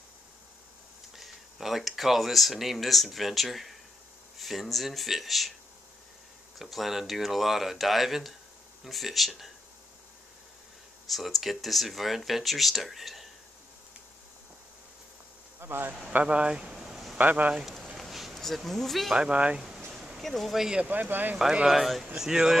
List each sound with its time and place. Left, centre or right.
1.1 s speech: centre
6.6 s speech: centre
11.1 s speech: centre
15.6 s a man's voice: right
16.3 s a sound: centre
17.2 s speech: right
17.6 s a sound: centre
18.4 s speech: centre
19.1 s speech: centre
20.2 s speech: centre
20.9 s speech: right
21.6 s speech: centre